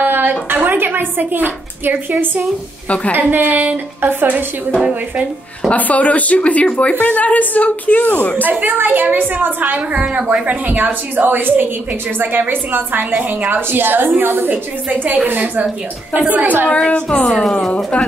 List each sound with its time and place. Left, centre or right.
0.0 s a sound: right
0.7 s a woman's voice: right
4.7 s a woman's voice: right
5.7 s a woman's voice: left
8.4 s a woman's voice: right
16.7 s a woman's voice: left